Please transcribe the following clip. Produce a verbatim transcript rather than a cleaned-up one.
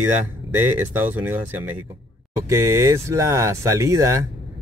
De Estados Unidos hacia México. Lo que es la salida.